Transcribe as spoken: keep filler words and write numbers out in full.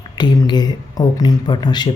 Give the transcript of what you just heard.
ಟೀಮ್ಗೆ opening partnership.